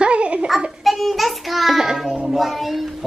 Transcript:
Up in the sky.